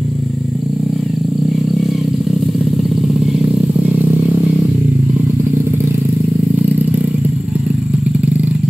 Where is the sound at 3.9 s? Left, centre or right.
Right.